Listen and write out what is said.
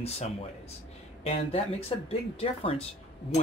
In some ways. And that makes a big difference.